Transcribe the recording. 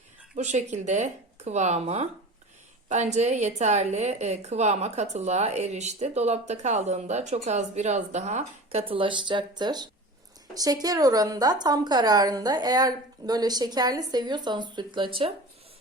Bu şekilde kıvamı bence yeterli kıvama, katılığa erişti. Dolapta kaldığında çok az biraz daha katılaşacaktır. Şeker oranı da tam kararında. Eğer böyle şekerli seviyorsanız sütlaçı,